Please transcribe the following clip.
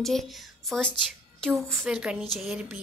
मुझे फर्स्ट क्यों फिर करनी चाहिए रिपीट।